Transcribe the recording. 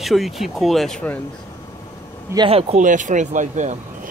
Sure you keep cool ass friends. You gotta have cool ass friends like them.